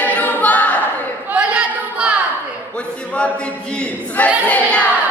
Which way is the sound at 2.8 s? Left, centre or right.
Centre.